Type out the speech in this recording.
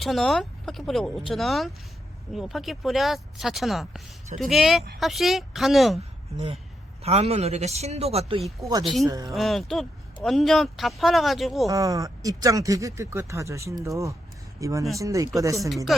5,000원, 파키포리아 5,000원, 그리고 파키포리아 4,000원. 두 개 합식 가능. 네. 다음은 우리가 신도가 또 입고가 됐어요. 또 완전 다 팔아가지고. 입장 되게 깨끗하죠, 신도. 이번에 신도 입고됐습니다.